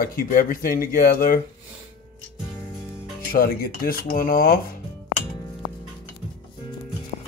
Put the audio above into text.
I keep everything together. Try to get this one off.